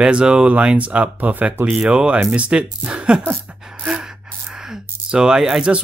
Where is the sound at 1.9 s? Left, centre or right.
Right.